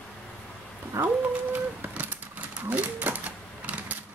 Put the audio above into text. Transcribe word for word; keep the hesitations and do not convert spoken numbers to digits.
Braun. Braun.